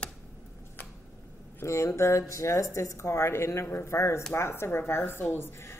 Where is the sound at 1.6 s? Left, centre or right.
Left.